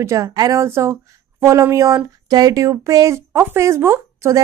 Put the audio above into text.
Future. And also follow me on JaiTube page of Facebook so that.